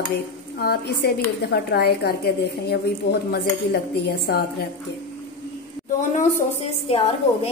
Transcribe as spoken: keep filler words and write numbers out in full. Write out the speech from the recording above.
आप इसे भी एक दफ़ा ट्राई करके देखें, ये भी बहुत मज़े की लगती है साथ रख के। दोनों सॉसेस तैयार हो गई।